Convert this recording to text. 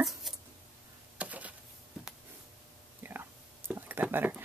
Yeah, I like that better.